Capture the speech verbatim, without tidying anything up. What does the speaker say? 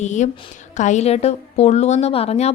തീയും കയ്യിലോട്ട് പൊള്ളുമെന്ന് പറഞ്ഞാൽ.